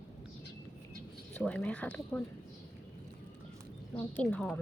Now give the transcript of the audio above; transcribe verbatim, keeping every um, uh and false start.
สวยไหมคะทุกคน น้องกลิ่นหอม